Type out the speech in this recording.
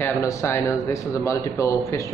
Cavernous sinus. This is a multiple fistula.